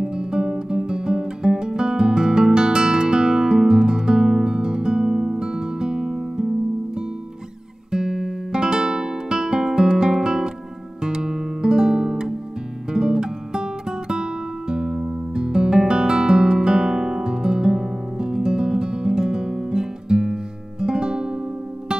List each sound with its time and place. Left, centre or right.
0.0 s guitar: centre
7.9 s music: centre